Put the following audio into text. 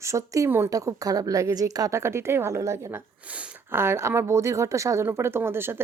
সত্যিই মনটা খুব খারাপ লাগে যে এই কাটাকাটিটাই ভালো লাগে না। আর আমার বৌদির ঘরটা সাজানোর পরে তোমাদের সাথে।